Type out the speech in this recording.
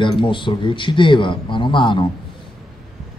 Al mostro che uccideva, mano a mano.